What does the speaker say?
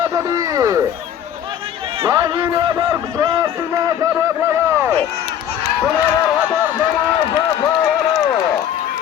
যদি মাহিন এবার 3,000 লাগাও, তোমাদের হাতের সময় শেষ হয়ে গেল।